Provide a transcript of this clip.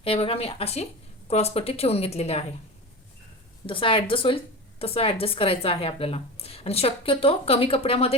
हे बघा, मी अशी क्रॉसपट्टी ठेवून घेतलेली आहे. जसं ॲडजस्ट होईल तसं ॲडजस्ट करायचं आहे आपल्याला आणि शक्यतो कमी कपड्यामध्ये.